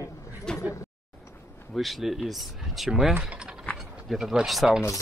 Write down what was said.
Вышли из Чимэ. Где-то 2 часа у нас.